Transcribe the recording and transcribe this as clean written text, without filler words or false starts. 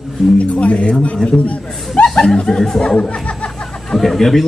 Ma'am, I believe you're very far away. Okay, I gotta be.